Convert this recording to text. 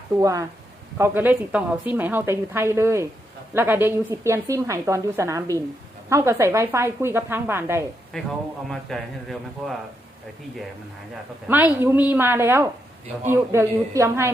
ตัว เขาก็เลยสิต้องเอาซิมให้เฮาแต่อยู่ไทยเลย แล้วก็เดี๋ยวอิวสิเปลี่ยนซิมให้ตอนอยู่สนามบินเฮาก็ใส่ Wi-Fi คุยกับทางบ้านได้ ให้เขาเอามาจ่ายให้เร็วไหมเพราะว่าไอ้ที่แย่มันหายากตั้งแต่ ไม่อิวมีมาแล้ว อิวเดี๋ยวอิวเตรียมให้